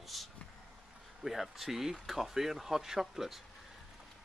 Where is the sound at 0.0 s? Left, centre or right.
Centre.